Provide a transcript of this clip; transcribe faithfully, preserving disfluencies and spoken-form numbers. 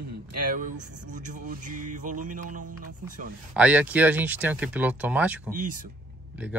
É, o, o, de, o de volume não, não, não funciona. Aí aqui a gente tem o que? Piloto automático? Isso. Legal.